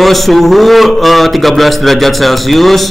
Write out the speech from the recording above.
Suhu 13 derajat Celcius.